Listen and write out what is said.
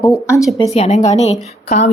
అని చెప్పేసి అనగానే కావ్య.